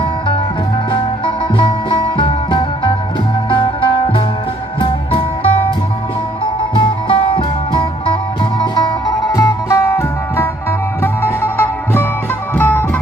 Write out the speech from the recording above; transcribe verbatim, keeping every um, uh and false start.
(no speech)